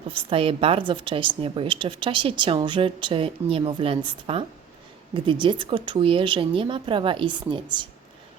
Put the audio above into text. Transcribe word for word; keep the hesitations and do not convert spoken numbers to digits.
Powstaje bardzo wcześnie, bo jeszcze w czasie ciąży czy niemowlęctwa, gdy dziecko czuje, że nie ma prawa istnieć.